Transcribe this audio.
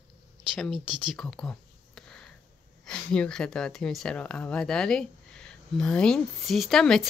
ჩემი დიდი გოგო. მიუხედავად იმისა, რომ ავად არის, მაინც ზის და მეც.